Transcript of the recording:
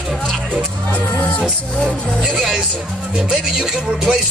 You guys, maybe you could replace.